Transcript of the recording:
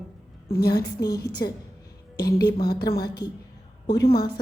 ഞാൻ സ്നേഹിച്ച് എന്റെ മാത്രമാക്കി ഒരു മാസം.